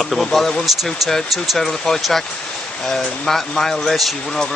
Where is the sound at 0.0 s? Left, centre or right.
Centre.